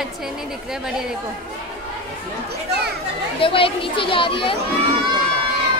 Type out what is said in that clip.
अच्छे नहीं दिख रहे, बढ़िया। देखो देखो, एक नीचे जा रही है।